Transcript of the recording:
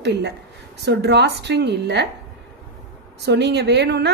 இல்லை. ஸோ ட்ராஸ்ட்ரிங் இல்லை. ஸோ நீங்கள் வேணும்னா